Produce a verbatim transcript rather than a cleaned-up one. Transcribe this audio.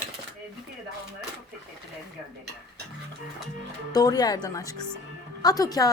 E, bir kere daha onlara çok teşekkürlerimi gönderiyorum. Doğru yerden aç kızım. At o kağıdı.